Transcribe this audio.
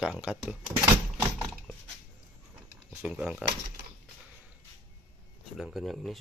Keangkat tuh, langsung keangkat. Sedangkan yang ini.